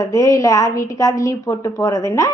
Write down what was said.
இல்லை யார் வீட்டுக்காவது லீவ் போட்டு போகிறதுன்னா.